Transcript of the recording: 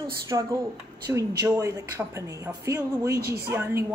Struggle to enjoy the company. I feel Luigi's the only